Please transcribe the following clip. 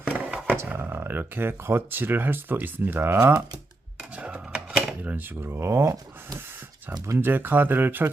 자, 이렇게 거치를 할 수도 있습니다. 자, 이런 식으로. 자, 문제 카드를 펼.